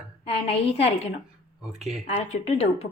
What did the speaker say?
நைஸாக அரைக்கணும். ஓகே. அரைச்சிட்டு இந்த உப்பு.